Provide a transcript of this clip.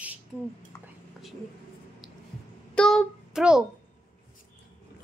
तो ब्रो।